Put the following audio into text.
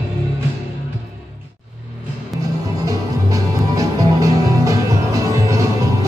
(no speech)